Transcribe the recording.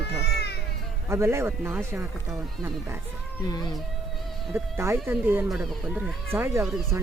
ಅವೆಲ್ಲ ಇವತ್ತು ನಾಶ ಆಕತ್ತಾವ ಅಂತ ನನಗೆ ಬೇಸರ. ಅದಕ್ಕೆ ತಾಯಿ ತಂದೆ ಏನು ಮಾಡಬೇಕು ಅಂದ್ರೆ ಹೆಚ್ಚಾಗಿ ಅವ್ರಿಗೆ ಸಣ್ಣ.